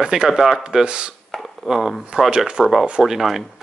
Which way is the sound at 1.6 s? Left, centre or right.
Centre.